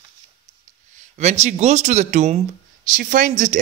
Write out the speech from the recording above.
When she goes to the tomb, she finds it